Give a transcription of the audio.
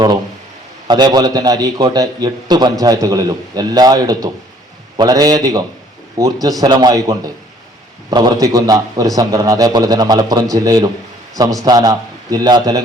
അതേപോലെ തന്നെ അരീക്കോട്ടെ 8 പഞ്ചായത്തുകളിലും എല്ലായിടത്തും വളരെയധികം ഊർജ്ജസ്വലമായിക്കൊണ്ട് പ്രവർത്തിക്കുന്ന ഒരു സംഘടന. അതേപോലെ തന്നെ മലപ്പുറം ജില്ലയിലും സംസ്ഥാന ജില്ലാ തലങ്ങളിൽ.